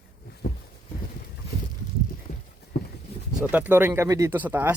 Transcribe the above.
So tatlo rin kami dito sa taas.